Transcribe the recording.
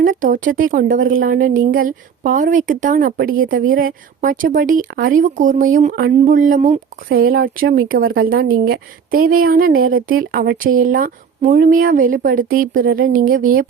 தோற்றத்தை கொண்டவர்களான நீங்கள் பார்வைக்குத்தான் அப்படியே தவிர மற்றபடி அறிவு கூர்மையும் அன்புள்ளமும் செயலாற்ற மிக்கவர்கள் தான் நீங்கள். தேவையான நேரத்தில் அவற்றையெல்லாம் முழுமையாக வெளிப்படுத்தி பிறரை நீங்கள் வியப்பு.